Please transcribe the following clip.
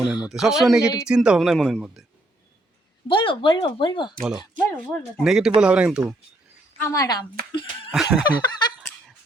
মনের মধ্যে সবসময় নেগেটিভ চিন্তা ভাবনায় মনের মধ্যে। বলবো বলবো বলবো। বলো। বলবো বলবো। নেগেটিভ বলা হবে না কিন্তু। আমার আম।